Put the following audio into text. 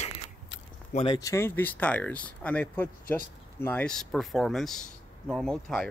When I change these tires and I put just nice performance normal tires.